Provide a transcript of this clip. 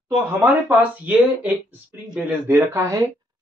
तो हमारे पास ये एक स्प्रिंग बैलेंस दे रखा है।